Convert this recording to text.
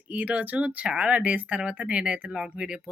ఈరోజు చాలా డేస్ తర్వాత నేనైతే లాంగ్ వీడియో.